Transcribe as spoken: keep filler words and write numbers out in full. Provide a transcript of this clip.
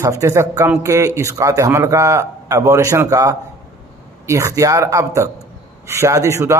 हफ्ते से कम के इस्क़ात हमल का, अबॉर्शन का इख्तियार अब तक शादीशुदा।